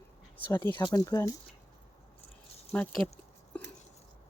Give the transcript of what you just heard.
สวัสดีค่ะเพื่อนๆ มาเก็บ